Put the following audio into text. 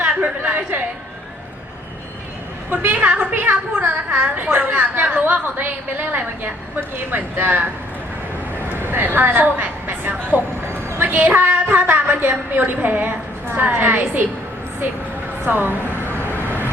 ไม่เป็นไรเฉย คุณพี่คะคุณพี่ห้ามพูดแล้วนะคะหมดโอกาส อยากรู้ว่าของตัวเองเป็นเลขอะไรเมื่อกี้ เมื่อกี้เหมือนจะ อะไรนะ 8 8 9 6 เมื่อกี้ถ้าตามเมื่อกี้มิโอริแพ้ ใช่ อันนี้10 10 2